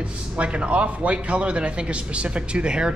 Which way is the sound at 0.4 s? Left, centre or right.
Right.